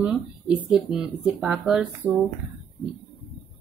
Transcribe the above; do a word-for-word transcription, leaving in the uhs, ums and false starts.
इसके इसे पाकर सो।